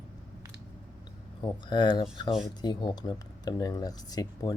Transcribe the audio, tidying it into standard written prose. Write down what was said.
65นะครับเข้าไปที่6นะครับตำแหน่งหลัก10บน